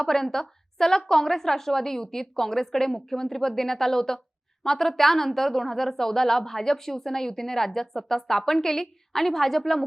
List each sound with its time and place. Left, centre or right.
0.0 s a woman's voice: centre